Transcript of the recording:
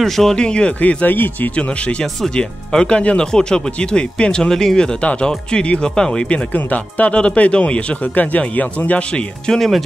就是说，令月可以在一级就能实现4剑，而干将的后撤步击退变成了令月的大招，距离和范围变得更大。大招的被动也是和干将一样增加视野。兄弟们。